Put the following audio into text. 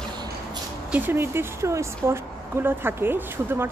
কিছু নির্দিষ্ট স্পটগুলো থাকে শুধুমাত্র।